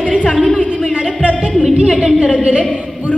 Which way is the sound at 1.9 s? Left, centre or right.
Centre.